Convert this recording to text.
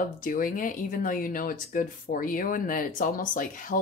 Doing it, even though you know it's good for you and that it's almost like